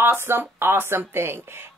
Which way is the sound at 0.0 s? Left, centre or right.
Right.